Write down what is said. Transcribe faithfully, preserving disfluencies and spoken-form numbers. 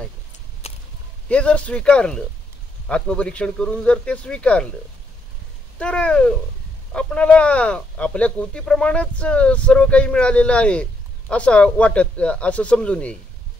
ते जर स्वीकारलं, आत्मपरीक्षण करून जर ते स्वीकारलं तर आपणाला आपल्या कुवतीप्रमाणेच सर्व काही मिळालेलं आहे असं वाटत, असं समजून येईल.